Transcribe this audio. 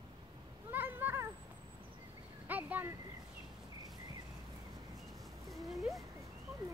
Maman. Adam.